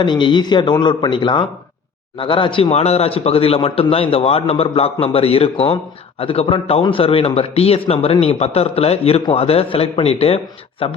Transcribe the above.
நீங்கள் ஈஸியாக டவுன்லோட் பண்ணிக்கலாம். நகராட்சி, மாநகராட்சி பகுதியில் மட்டும்தான் இந்த ward number, black number இருக்கும். அதுக்கப்புறம் down survey number, DS நம்பர்னு நீங்கள் பத்திரத்தில் இருக்கும். அதை செலக்ட் பண்ணிவிட்டு சப்.